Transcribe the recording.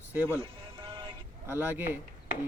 సేవలు, అలాగే ఈ